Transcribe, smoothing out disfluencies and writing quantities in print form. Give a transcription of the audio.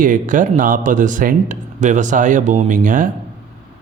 Acre 40 send விவசாய பூமிங்க.